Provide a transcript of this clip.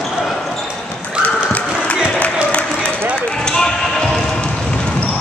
Grab it.